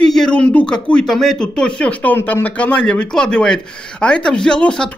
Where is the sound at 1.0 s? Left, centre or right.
Centre.